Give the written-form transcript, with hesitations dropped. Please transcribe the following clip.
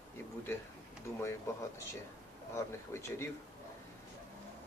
І буде, думаю, багато ще гарних вечорів.